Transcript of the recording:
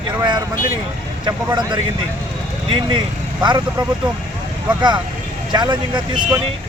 26 మందిని చంపబడడం జరిగింది. దీన్ని భారత ప్రభుత్వం ఒక ఛాలెంజింగ్గా తీసుకొని.